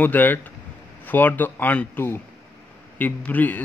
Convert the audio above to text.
That for the onto, every